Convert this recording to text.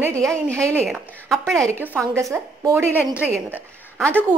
കൊണിഡിയ inhale ചെയ്യണം. അപ്പോഴായിരിക്കും fungus ബോഡിയിൽ entry ചെയ്യുന്നത്. അത്.